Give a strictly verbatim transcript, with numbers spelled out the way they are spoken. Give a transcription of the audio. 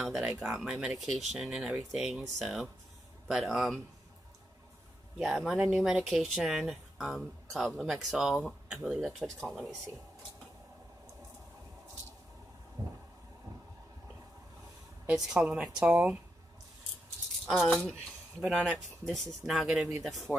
That I got my medication and everything. So, but, um, yeah, I'm on a new medication, um, called Lamictal. I believe that's what it's called. Let me see. It's called Lamictal. Um, but on it, this is now gonna be the fourth.